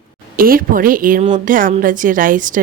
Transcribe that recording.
এরপরে এর মধ্যে আমরা যে রাইসটা